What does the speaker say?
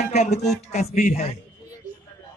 का मुकुट कश्मीर है।